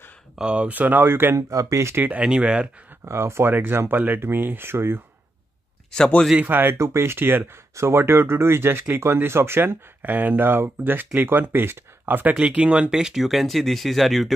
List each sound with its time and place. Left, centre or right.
0.4 s speech: right
1.5 s speech: right
2.2 s speech: centre
3.1 s speech: right
3.5 s speech: right
5.9 s speech: centre
6.4 s speech: right
6.8 s speech: right
7.7 s speech: right
12.4 s speech: right; by 14.3 s centre